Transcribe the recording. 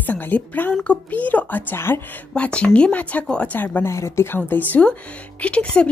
सँगले प्राउनको पिरो अचार वा झिङ्गे माछाको अचार बनाएर देखाउँदैछु। ग्रिटिङ्स।